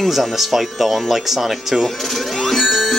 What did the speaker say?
On this fight though, unlike Sonic 2.